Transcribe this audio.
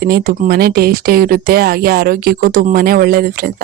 ತುಂಬಾನೇ ಟೇಸ್ಟಿಯಾಗಿರುತ್ತೆ, ಹಾಗೆ ಆರೋಗ್ಯಕ್ಕೂ ತುಂಬಾನೇ ಒಳ್ಳೇದು ಫ್ರೆಂಡ್ಸ್.